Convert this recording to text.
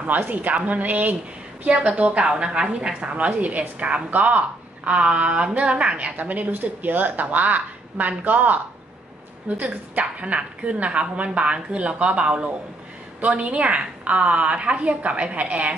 304 กรัมเท่านั้นเอง เทียบกับตัวเก่านะคะที่หนัก 341 กรัมก็ เรื่องน้ำหนักเนี่ยอาจจะไม่ได้รู้สึกเยอะ แต่ว่ามันก็ รู้สึกจับถนัดขึ้นนะคะ เพราะมันบางขึ้นแล้วก็เบาลง ตัวนี้เนี่ย ถ้าเทียบกับ iPad Air